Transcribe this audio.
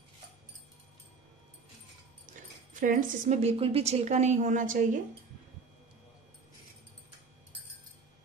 Friends, इसमें बिल्कुल भी छिलका नहीं होना चाहिए।